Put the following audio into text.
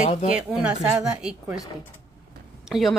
Que una asada y crispy. Yo me